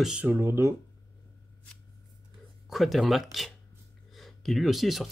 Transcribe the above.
Solourdo Quatermac, qui lui aussi est sorti.